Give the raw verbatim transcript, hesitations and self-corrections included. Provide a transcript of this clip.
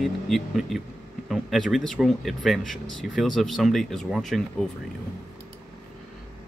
You, you, no, as you read the scroll, it vanishes. You feel as if somebody is watching over you.